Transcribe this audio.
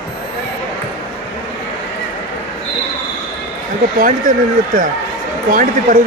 ఇంకో పాయింట్ నేను చెప్తా, పాయింట్ పరుగు.